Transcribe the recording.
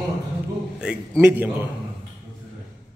Medium.